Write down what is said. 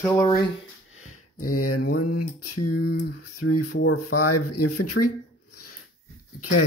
Artillery, and 1, 2, 3, 4, 5 infantry. Okay.